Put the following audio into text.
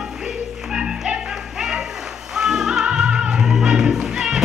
Peace that surpasses all understanding.